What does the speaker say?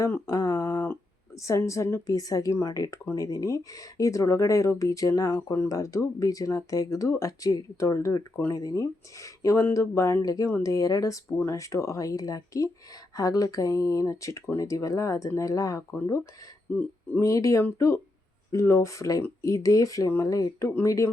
ಸಣ್ಣ ಸಣ್ಣ ಪೀಸಾಗಿ ಮಾಡಿ ಇಟ್ಕೊಂಡಿದ್ದೀನಿ. ಇದ್ರೊಳಗಡೆ ಇರೋ ಬೀಜನ ಹಾಕ್ಕೊಳ್ಬಾರ್ದು, ಬೀಜನ ತೆಗೆದು ಹಚ್ಚಿ ತೊಳೆದು ಇಟ್ಕೊಂಡಿದ್ದೀನಿ. ಈ ಒಂದು ಬಾಣಲೆಗೆ ಒಂದು 2 ಸ್ಪೂನಷ್ಟು ಆಯಿಲ್ ಹಾಕಿ, ಹಾಗಲಕಾಯಿ ಏನು ಹಚ್ಚಿಟ್ಕೊಂಡಿದ್ದೀವಲ್ಲ ಅದನ್ನೆಲ್ಲ ಹಾಕ್ಕೊಂಡು medium to low flame, ಇದೇ ಫ್ಲೇಮಲ್ಲೇ ಇಟ್ಟು ಮೀಡಿಯಮ್.